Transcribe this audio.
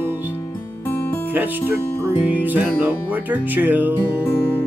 Catch the breeze and the winter chill.